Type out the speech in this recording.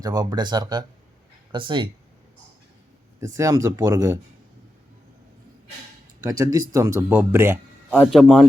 बाबड्यासारखा कसं आहे, कसं आहे आमचं पोरग, कशात दिसतो आमचं बबऱ्या. अच्छा मान.